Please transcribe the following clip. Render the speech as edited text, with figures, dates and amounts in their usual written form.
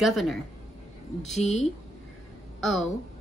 Governor. G-O.